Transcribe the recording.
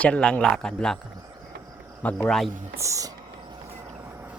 Lang, lakad-lakad. Mag-rides.